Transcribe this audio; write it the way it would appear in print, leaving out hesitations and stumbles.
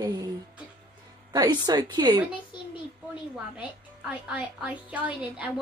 That is so cute. When I seen the bunny rabbit, I decided I